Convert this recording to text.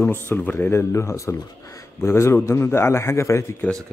لونه ال silver، العيلة اللي لونها silver. البوتاجاز اللي قدامنا ده أعلى حاجة في عيله الكلاسيكال.